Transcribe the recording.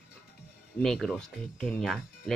negros que tenía.